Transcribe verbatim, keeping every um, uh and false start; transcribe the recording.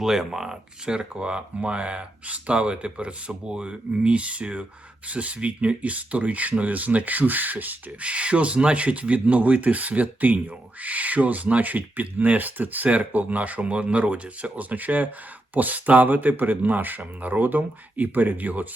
Проблема. Церква має ставити перед собою місію всесвітньо історичної значущості. Що значить відновити святиню? Що значить піднести церкву в нашому народі? Це означає поставити перед нашим народом і перед його